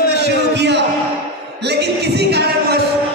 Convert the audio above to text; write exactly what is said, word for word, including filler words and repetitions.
शुरू किया, लेकिन किसी कारणवश।